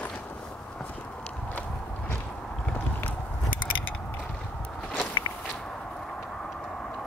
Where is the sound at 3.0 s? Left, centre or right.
Left.